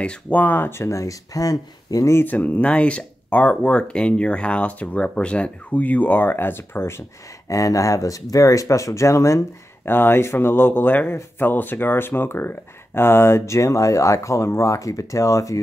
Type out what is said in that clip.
Nice watch, a nice pen. You need some nice artwork in your house to represent who you are as a person. And I have a very special gentleman. He's from the local area, fellow cigar smoker, Jim. I call him Rocky Patel. If you